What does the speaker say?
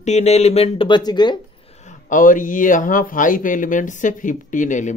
Element बच गए और ये यहाँ 5 एलिमेंट से 15 एलिमेंट।